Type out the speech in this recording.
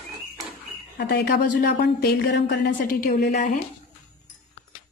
आता एका बाजूला आपण तेल गरम करण्यासाठी ठेवलेलं आहे.